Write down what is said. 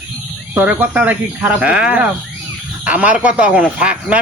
তোর কথাটা কি খারাপ? হ্যাঁ? আমার কথা হন ফাঁক না।